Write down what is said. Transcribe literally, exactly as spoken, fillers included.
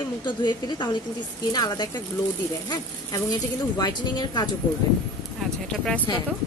মুখটা ধুয়ে ফেলি তাহলে কিন্তু স্কিনে আলাদা একটা গ্লো দিবে, হ্যাঁ, এবং এটা কিন্তু হোয়াইটেনিং এর কাজও করবে। আচ্ছা, এটা প্রাইস কত?